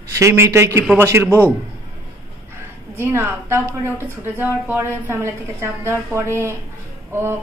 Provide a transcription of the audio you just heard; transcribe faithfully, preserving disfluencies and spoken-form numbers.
সেই মেয়েটাই কি প্রবাসীর বউ? জি না। তারপরে ওটা ছুটে যাওয়ার পরে ফ্যামিলি থেকে চাপ দেওয়ার পরে ও।